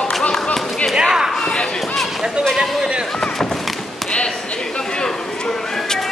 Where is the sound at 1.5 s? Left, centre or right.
Left.